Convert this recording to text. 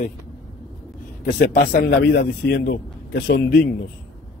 Que se pasan la vida diciendo que son dignos.